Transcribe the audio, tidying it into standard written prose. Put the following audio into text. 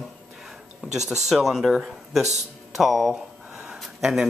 Just a cylinder this tall, and then